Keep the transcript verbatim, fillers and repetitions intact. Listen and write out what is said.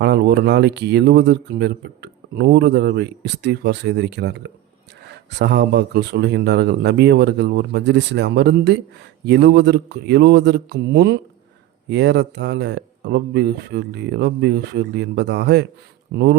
ஆனால் ஒரு நாளைக்கு எழுபதற்கும் மேற்பட்டு நூறு தடவை இஸ்திஃபார் செய்திருக்கிறார்கள். சஹாபாக்கள் சொல்லுகின்றார்கள், நபி அவர்கள் ஒரு மஜ்லிஸில் அமர்ந்து எழுவதற்கு எழுவதற்கு முன் ஏறத்தாழ ரப்பி ஃபிர்லி ரப்பி ஃபிர்லி என்பதாக நூறு.